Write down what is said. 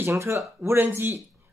行车、无人机。